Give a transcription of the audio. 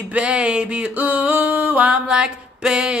Baby, ooh, I'm like, baby.